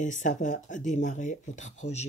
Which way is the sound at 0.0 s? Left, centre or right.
Left.